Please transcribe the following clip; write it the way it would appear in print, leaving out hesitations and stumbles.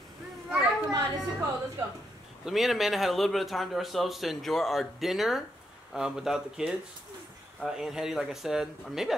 All right, come on, it's too cold. Let's go. So me and Amanda had a little bit of time to ourselves to enjoy our dinner without the kids. Aunt Hetty, like I said, or maybe I